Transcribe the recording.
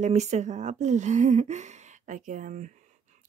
Les Miserables, like